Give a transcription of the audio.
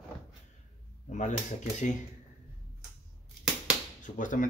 Nomás le haces aquí así. Supuestamente.